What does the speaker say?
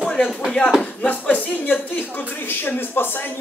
Воля Твоя на спасіння тих, котрих ще не спасені.